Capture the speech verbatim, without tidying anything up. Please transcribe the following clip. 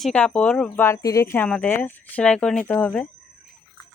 কাপড় বাড়তি রেখে আমাদের সেলাই করে নিতে হবে।